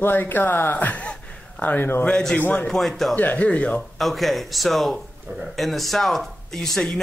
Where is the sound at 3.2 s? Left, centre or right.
Left.